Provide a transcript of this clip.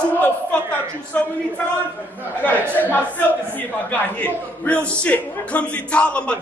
Shoot the fuck out you so many times, I gotta check myself to see if I got hit. Real shit. Clumsy Tyler, my.